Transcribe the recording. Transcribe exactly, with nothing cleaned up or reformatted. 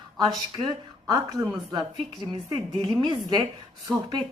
Aşkı aklımızla, fikrimizle, dilimizle sohbet.